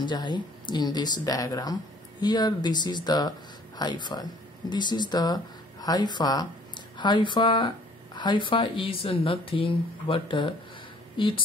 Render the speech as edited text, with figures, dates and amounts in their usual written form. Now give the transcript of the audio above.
Fungi in this diagram. Here this is the hypha. This is the hypha. Hypha is nothing but it's